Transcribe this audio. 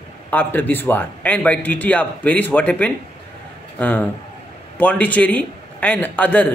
After this war. And by Treaty of Paris, what happened? Pondicherry and other